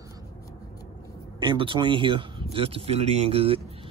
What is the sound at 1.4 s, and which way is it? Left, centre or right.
Speech, centre.